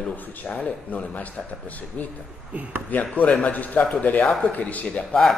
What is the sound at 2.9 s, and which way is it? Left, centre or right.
A man's voice, left.